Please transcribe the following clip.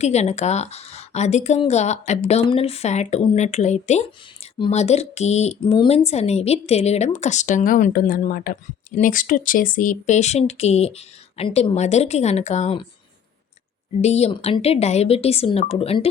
కనుక అధికంగా abdominal fat ఉన్నట్లయితే మదర్కి మూమెంట్స్ అనేవి తెలియడం కష్టంగా ఉంటుందన్నమాట. నెక్స్ట్ వచ్చేసి పేషెంట్కి అంటే మదర్కి కనుక డిఎం అంటే డయాబెటీస్ ఉన్నప్పుడు, అంటే.